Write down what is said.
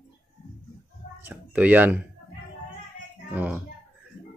Sakto yan. Oh.